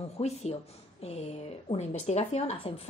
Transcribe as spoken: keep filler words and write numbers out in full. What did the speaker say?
Un juicio, eh, una investigación, hacen